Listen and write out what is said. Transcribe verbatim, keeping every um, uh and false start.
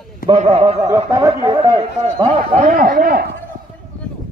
बाबा।